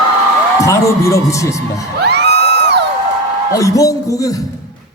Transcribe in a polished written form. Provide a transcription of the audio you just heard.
바로 밀어붙이겠습니다. 이번 곡은.